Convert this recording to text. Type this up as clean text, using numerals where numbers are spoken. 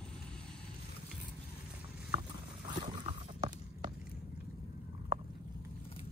(no speech)